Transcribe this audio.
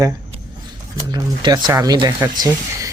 মোটামুটি। আচ্ছা, আমি দেখাচ্ছি।